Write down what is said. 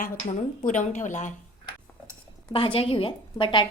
आहोत म्हणून पुरवून ठेवला आहे. भाज्या घेऊयात. बटाटे.